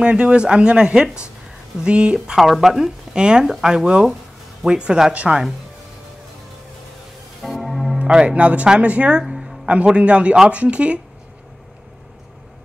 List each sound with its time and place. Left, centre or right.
0.0 s speech: centre
2.3 s speech: centre; by 5.4 s right
7.4 s music: centre
8.0 s speech: centre
9.2 s music: centre
9.7 s speech: centre